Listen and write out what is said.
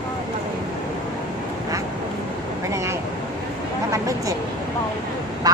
ฮะ เป็นยังไง ถ้ามันไม่เจ็บ